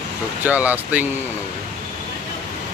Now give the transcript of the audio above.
Jogja lasting ngono kuwi.